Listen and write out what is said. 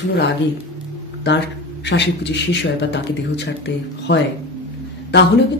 আগে তার শ্বাসের পুঁজি শেষ হয় বা তাকে দেহ ছাড়তে হয়, তাহলেও।